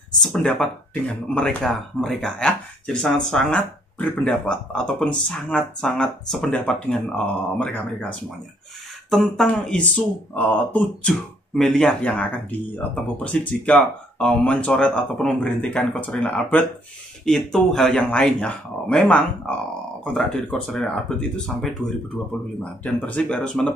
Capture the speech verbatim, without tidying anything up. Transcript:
Sependapat dengan mereka-mereka ya. Jadi sangat-sangat berpendapat ataupun sangat-sangat sependapat dengan mereka-mereka uh, semuanya. Tentang isu uh, tujuh miliar yang akan ditempuh Persib jika uh, mencoret ataupun memberhentikan Coach Rene Alberts, itu hal yang lain ya. Uh, memang uh, kontrak dari Coach Rene Alberts itu sampai dua ribu dua puluh lima dan Persib harus menebus.